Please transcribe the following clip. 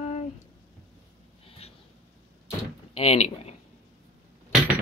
Anyway.